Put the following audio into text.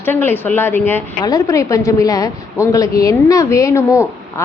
கஷ்டங்களை சொல்லாதீங்க. வளர்பிறை பஞ்சமியில் உங்களுக்கு என்ன வேணுமோ.